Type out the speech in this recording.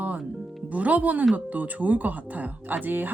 물어보는 것도 좋을 것 같아요. 아직.